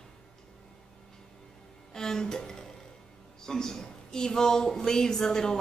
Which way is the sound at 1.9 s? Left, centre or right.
Centre.